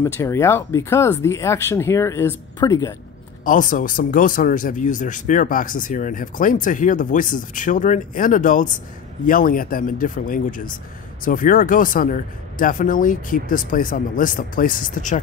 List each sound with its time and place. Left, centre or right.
0.0 s speech: centre
3.4 s a man's voice: left